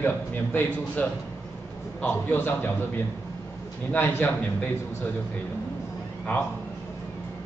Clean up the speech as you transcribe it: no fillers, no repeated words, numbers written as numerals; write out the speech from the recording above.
个免费注册，好，右上角这边，你按一下免费注册就可以了。好。